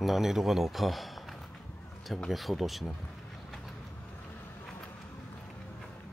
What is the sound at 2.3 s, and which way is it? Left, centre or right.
Speech, centre.